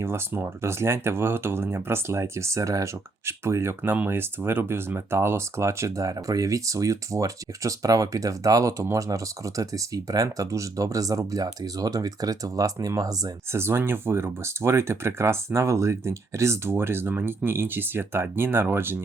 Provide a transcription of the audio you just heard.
Власноруч. Розгляньте виготовлення браслетів, сережок, шпильок, намист, виробів з металу, скла чи дерева. Проявіть свою творчість. Якщо справа піде вдало, то можна розкрутити свій бренд та дуже добре заробляти і згодом відкрити власний магазин. Сезонні вироби. Створюйте прикраси на Великдень, Різдво, різноманітні інші свята, дні народження.